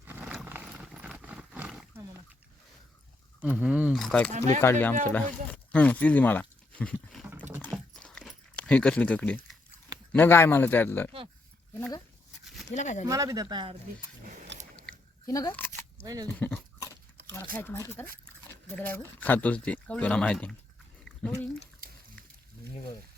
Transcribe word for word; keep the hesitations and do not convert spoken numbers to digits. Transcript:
हम्म, काय कुठली काढली आमच्याला. हम्म, ती मला हे कसली ककडी न काय मला त्यातलं. हे ना ग, हिला काय झालं? मला बी देता अर्धी. ही ना ग, तुम्हाला खायची माहिती का गदळा? खातोच ती, तुला माहिती. कवळी.